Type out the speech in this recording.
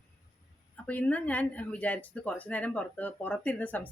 അപ്പോൾ ഇന്ന് ഞാൻ വിചാരിച്ചത് കുറച്ച് നേരം പുറത്തിരുന്ന്.